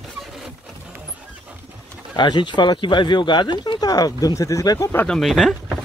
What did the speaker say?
A gente fala que vai ver o gado, a gente não tá dando certeza que vai comprar também, né?